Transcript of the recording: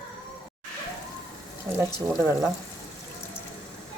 നല്ല ചൂടുവെള്ളം.